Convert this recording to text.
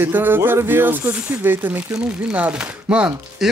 Então eu quero ver as coisas que veio também, que eu não vi nada. Mano,